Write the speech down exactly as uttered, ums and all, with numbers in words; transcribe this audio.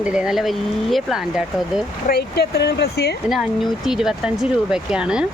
കണ്ടില്ലേ, നല്ല വലിയ പ്ലാന്റ് ആട്ടോ ഇത്. റേറ്റ് എത്രയാണ് പ്രസിയെ? ഇതിന് അഞ്ഞൂറ്റി ഇരുപത്തഞ്ച് രൂപയ്ക്കാണ്.